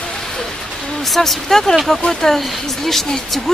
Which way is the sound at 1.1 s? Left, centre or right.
Centre.